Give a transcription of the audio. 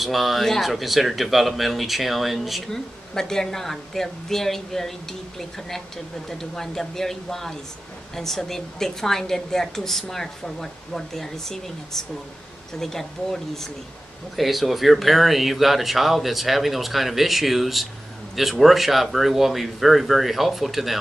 Lines or considered developmentally challenged. But they're not. They're very, very deeply connected with the divine. They're very wise. And so they find that they're too smart for what they are receiving at school. So they get bored easily. Okay, so if you're a parent and you've got a child that's having those kind of issues, this workshop very well may be very, very helpful to them.